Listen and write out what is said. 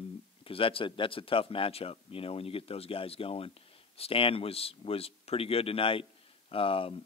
Because that's a tough matchup, you know, when you get those guys going. Stan was pretty good tonight.